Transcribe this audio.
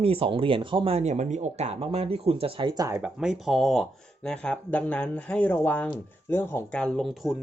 มี 2 เหรียญเข้ามาเนี่ยมันมีโอกาสมากๆที่คุณจะใช้จ่ายแบบไม่พอนะครับดังนั้นให้ระวังเรื่องของการลงทุน